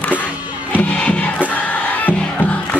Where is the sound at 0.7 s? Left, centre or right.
Centre.